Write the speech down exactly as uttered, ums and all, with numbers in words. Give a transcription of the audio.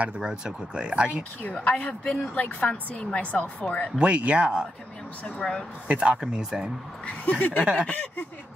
Of the road so quickly. I Thank you. I have been like fancying myself for it. Wait, yeah. Look at me, I'm so gross. It's amazing.